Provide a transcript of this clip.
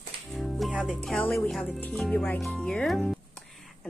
We have the telly, we have the TV right here. And